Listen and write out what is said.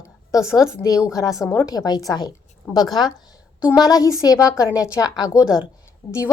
तसंच देवघरासमोर ठेवायचं आहे. बघा, तुम्हाला ही सेवा करण्याच्या अगोदर दिवा.